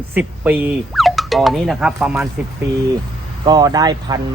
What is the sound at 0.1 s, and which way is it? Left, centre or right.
Speech, centre.